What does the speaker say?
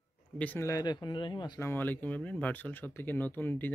বিসমিল্লাহির রহমানির রহিম। আসসালামু আলাইকুম এভরিওয়ান। ভার্চুয়াল সব থেকে নতুন ডিজাইন।